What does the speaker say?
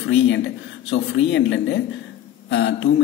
Free end. So free எண்ட்லேருந்து 2.